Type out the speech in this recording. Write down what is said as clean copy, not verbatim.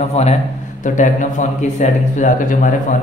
Phone है तो techno phone की सेटिंग्स पे जाकर जो हमारे फ़ोन।